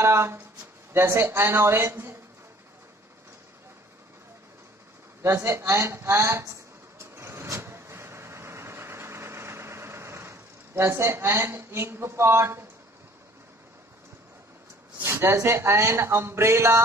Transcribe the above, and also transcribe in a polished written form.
रहा है, जैसे एन ऑरेंज, जैसे एन एक्स, जैसे N ink pot, जैसे एन अम्ब्रेला।